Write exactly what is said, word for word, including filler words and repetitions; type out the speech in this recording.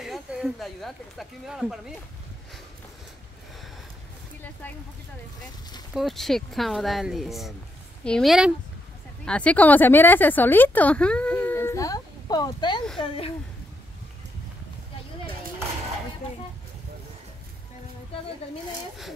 Es la ayudante que está aquí, mira, para mí. Aquí les traigo un poquito de fresco. Puchica, Odalis. Y miren, así como se mira ese solito. Está potente. Te ayude ahí. Pero ahorita cuando termine eso.